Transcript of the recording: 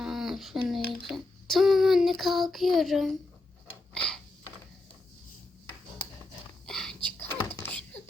Şunu yiyeceğim. Tamam anne, kalkıyorum. Çıkardım şunu.